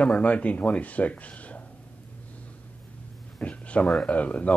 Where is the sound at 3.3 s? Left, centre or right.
Centre.